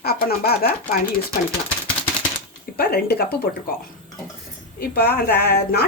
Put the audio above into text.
அப்போ நம்ம அதை வாங்கி யூஸ் பண்ணிக்கலாம். இப்போ 2 கப்பு போட்டிருக்கோம். இப்போ அந்த